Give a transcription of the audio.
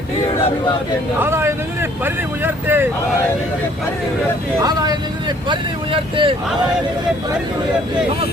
ആദായ നികുതി പരിധി ഉയർത്തി, ആദായ നികുതി പരിധി ഉയർത്തി.